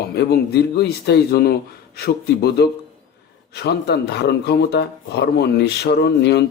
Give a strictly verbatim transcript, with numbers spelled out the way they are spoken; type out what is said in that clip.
এবং দীর্ঘস্থায়ী যৌন শক্তিবোধক, সন্তান ধারণ ক্ষমতা, হরমোন নিঃসরণ নিয়ন্ত্রণ।